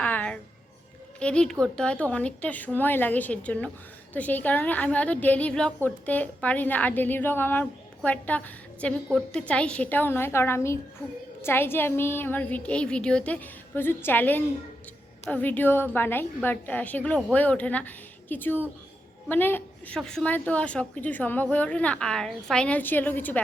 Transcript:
আর edit করতে হয়, তো অনেকটা সময় লাগে সেজন্য। তো সেই কারণে আমি হয়তো ডেলি ভ্লগ করতে পারি না। আর ডেলি ভ্লগ আমার খুব একটা যে আমি করতে চাই সেটাও নয়, কারণ আমি খুব চাই যে আমি আমার এই ভিডিওতে প্রচুর চ্যালেঞ্জ ভিডিও বানাই, বাট সেগুলো হয়ে ওঠে না। কিছু মানে সব সময় তো আর সব কিছু সম্ভব হয়ে ওঠে না, আর ফাইন্যান্সিয়ালও কিছু।